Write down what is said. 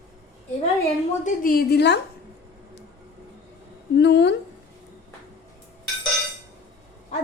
এবার এর মধ্যে দিয়ে দিলাম নুন। আর